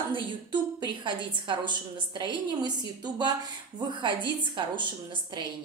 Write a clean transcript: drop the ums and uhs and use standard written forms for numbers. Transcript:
На YouTube приходить с хорошим настроением и с YouTube выходить с хорошим настроением.